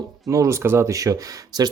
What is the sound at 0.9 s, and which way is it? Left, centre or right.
Speech, right.